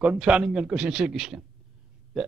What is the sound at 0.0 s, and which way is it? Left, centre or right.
A man's voice, right.